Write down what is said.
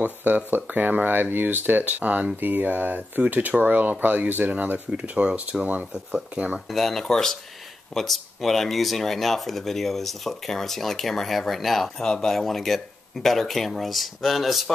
With the flip camera, I've used it on the food tutorial, and I'll probably use it in other food tutorials too, along with the flip camera. And then, of course, what I'm using right now for the video is the flip camera. It's the only camera I have right now, but I want to get better cameras. Then as far